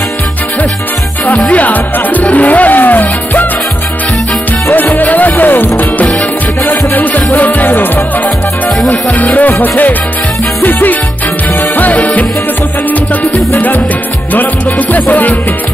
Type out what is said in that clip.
Oye, garabato, esta noche me gusta el color negro. Me gusta el rojo, che. Sí, sí. Siento que el sol calienta tu piel fragante, dorando tu cuerpo ardiente.